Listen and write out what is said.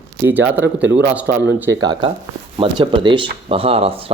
ఈ జాతరకు తెలుగు రాష్ట్రాల నుంచే కాక మధ్యప్రదేశ్, మహారాష్ట్ర.